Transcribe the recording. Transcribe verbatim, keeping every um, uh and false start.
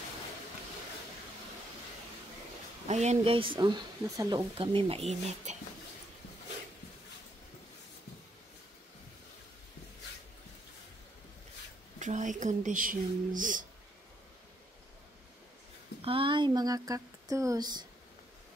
Ayan guys, oh, nasa loob kami, mainit. Dry conditions. Ay, mga cactus.